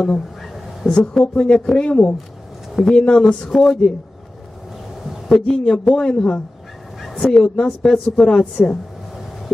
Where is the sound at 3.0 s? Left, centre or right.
Left.